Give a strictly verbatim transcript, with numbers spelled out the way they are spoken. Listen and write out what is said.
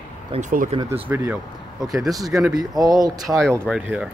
Thanks for looking at this video. Okay, this is gonna be all tiled right here.